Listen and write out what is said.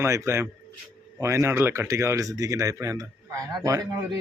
അഭിപ്രായം? വയനാട്ടിലെ കട്ടിക്കാവിൽ സിദ്ദീഖിന്റെ അഭിപ്രായം എന്താ? വയനാട്ടുകാരങ്ങളൊരു.